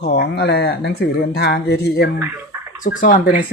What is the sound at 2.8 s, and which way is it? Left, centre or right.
Speech, left.